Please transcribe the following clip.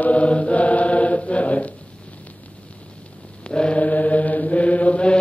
Espérer. Les murs.